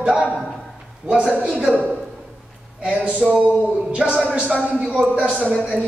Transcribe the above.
Dan was an eagle. And so, just understanding the Old Testament and